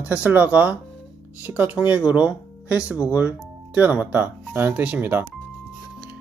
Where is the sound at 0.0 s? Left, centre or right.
Centre.